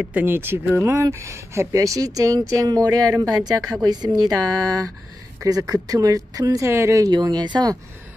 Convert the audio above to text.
했더니 지금은 햇볕이 쨍쨍 모래알은 반짝하고 있습니다. 그래서 그 틈새를 이용해서.